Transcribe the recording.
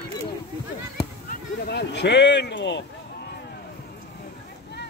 Schön gemacht.